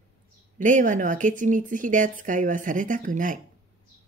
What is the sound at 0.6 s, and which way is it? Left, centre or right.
Speech, right.